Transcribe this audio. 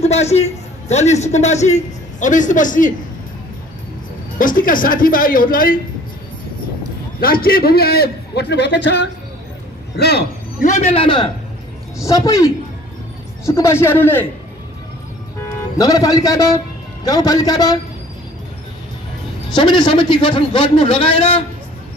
सुकुम्बासी, दलित सुकुम्बासी, अवैध बस्तीका साथीभाइहरूलाई राष्ट्रिय भूमि आयोग गठन भएको छ र यो बेलामा सबै सुकुम्बासीहरूले नगरपालिकामा, गाउँपालिकामा समन्वय समिति गठन गर्नु लगाएर।